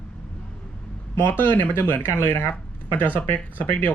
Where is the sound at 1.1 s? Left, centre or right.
Left.